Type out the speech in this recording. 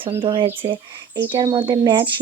পছন্দ হয়েছে। এইটার মধ্যে ম্যাট।